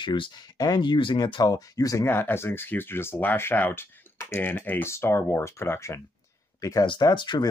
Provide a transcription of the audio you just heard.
And using that as an excuse to just lash out in a Star Wars production. Because that's truly